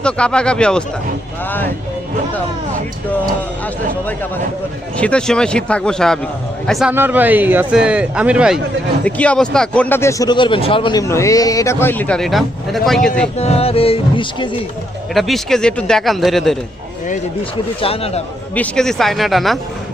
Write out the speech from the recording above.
তো কাঁপাকাঁপি অবস্থা। ভাই, কি করতাম, শীত তো আসলে সবাই কাপাকাপি করে। শীতের সময় শীত থাকবো স্বাভাবিক। আচ্ছা আনোয়ার ভাই আছে, আমির ভাই, কি অবস্থা? কোনটা দিয়ে শুরু করবেন সর্বনিম্ন? এটা কয় লিটার? এটা এটা কয় কেজি? আপনার এই 20 কেজি। এটা 20 কেজি, একটু দেখান ধরে ধরে। এই যে 20 কেজি চায়নাটা। 20 কেজি চায়নাটা না?